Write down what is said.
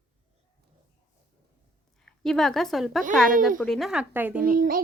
ಇವಾಗ ಸ್ವಲ್ಪ ಖಾರದ ಪುಡಿನ ಹಾಕ್ತಾಯಿದ್ದೀನಿ.